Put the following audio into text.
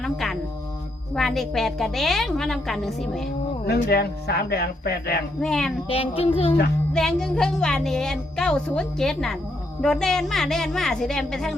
นำกัน วานเลข 8 กะแดงมานำกันจังซี่แหม หนึ่งแดง สามแดง แปดแดง แม่น แดงจึ่งครึ่ง จ้ะ แดงจึ่งครึ่ง วานนี้อัน 907 นั่น โดดแล่นมาแล่นมา สิแล่นไปทาง